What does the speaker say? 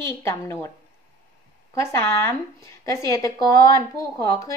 ที่กำหนด ข้อ 3 เกษตรกรผู้ขอขึ้น